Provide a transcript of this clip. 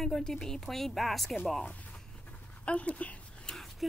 I'm going to be playing basketball. Okay.